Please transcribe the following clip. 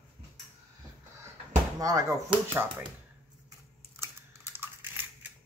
Tomorrow I go food shopping.